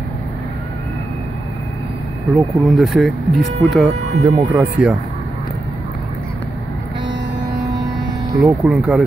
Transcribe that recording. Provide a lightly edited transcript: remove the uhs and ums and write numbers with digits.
Locul unde se dispută democrația. Locul în care